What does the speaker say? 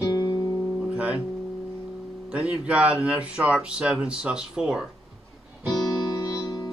Okay. Then you've got an F sharp 7 sus 4.